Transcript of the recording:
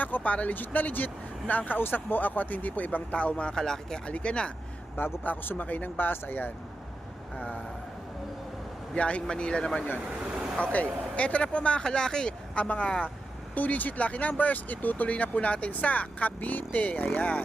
Ako para legit na legit na ang kausap mo ako at hindi po ibang tao, mga kalaki. Kaya alika na. Bago pa ako sumakay ng bus, ayan. Biyaheng Manila naman yon. Okay, eto na po, mga kalaki, ang mga 2-digit lucky numbers. Itutuloy na po natin sa Cavite. Ayan.